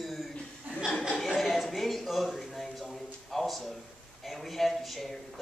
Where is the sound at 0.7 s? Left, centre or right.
Right.